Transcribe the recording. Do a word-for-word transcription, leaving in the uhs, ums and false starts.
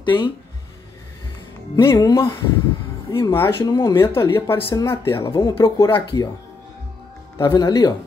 Tem nenhuma imagem no momento ali aparecendo na tela. Vamos procurar aqui, ó. Tá vendo ali, ó?